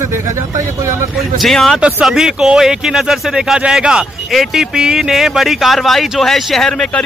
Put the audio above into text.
देखा जाता है, ये कोई अलग कोई। जी हाँ, तो सभी को एक ही नजर से देखा जाएगा। एटीपी ने बड़ी कार्रवाई जो है शहर में करी।